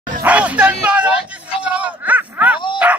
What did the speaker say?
Stand by!